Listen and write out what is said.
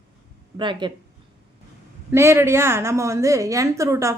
Bracket. நேரடியாக நம்ம வந்து nth root of.